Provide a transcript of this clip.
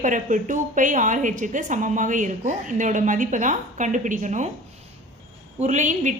பரப்பு 2 பை ஆர்ஹெச்சுக்கு சமமாக இருக்கும். இதோட மதிப்பை தான் கண்டுபிடிக்கணும். உருளையின்.